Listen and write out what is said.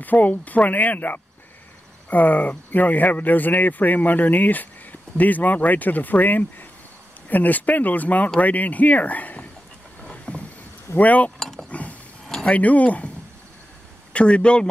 Full front end up. You know, there's an A-frame underneath. These mount right to the frame, and the spindles mount right in here. Well, I knew to rebuild